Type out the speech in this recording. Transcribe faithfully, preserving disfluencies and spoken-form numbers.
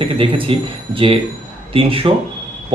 থেকে দেখেছি যে তিনশো।